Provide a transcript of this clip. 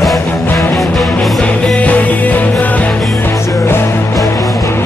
Someday in the future.